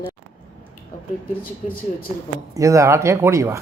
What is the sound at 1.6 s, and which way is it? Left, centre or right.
Speech, left.